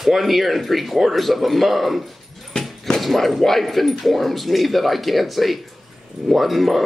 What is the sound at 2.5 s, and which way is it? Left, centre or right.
Dog, left.